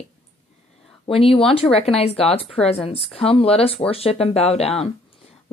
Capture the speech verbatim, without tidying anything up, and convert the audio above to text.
When you want to recognize God's presence, come let us worship and bow down.